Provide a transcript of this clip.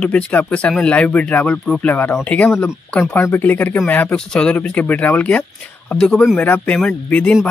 Rupees का आपके सामने live withdrawal proof लगा रहा हूँ, ठीक है। मतलब कंफर्म पे क्लिक करके मैं यहाँ पे 114 रुपीज़ का विड्रावल किया। अब देखो भाई मेरा payment with in.